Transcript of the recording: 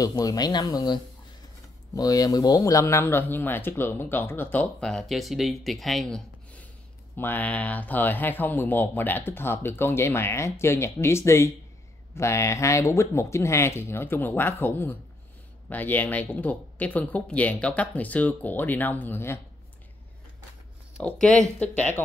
Được mười mấy năm mọi người, 10, 14, 15 năm rồi, nhưng mà chất lượng vẫn còn rất là tốt và chơi CD tuyệt hay mọi người. Mà thời 2011 mà đã tích hợp được con giải mã chơi nhạc DSD và 24 bit 192 thì nói chung là quá khủng rồi. Và dàn này cũng thuộc cái phân khúc dàn cao cấp ngày xưa của Denon người nha. Ok, tất cả còn.